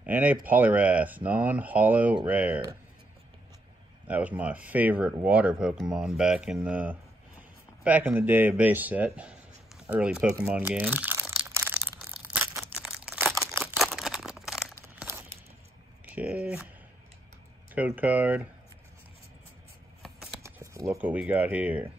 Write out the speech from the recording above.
And a Poliwrath, non-holo rare. That was my favorite water Pokemon back in the day of base set, early Pokemon games. Okay, code card. Take a look what we got here.